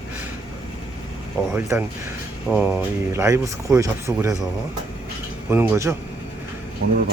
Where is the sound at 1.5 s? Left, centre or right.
Centre.